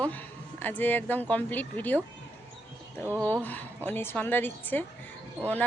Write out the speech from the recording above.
আজ একদম complete video. তো উনি সন্ধ্যা দিচ্ছে, ওনার।